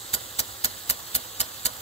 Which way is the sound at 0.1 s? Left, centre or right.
Centre.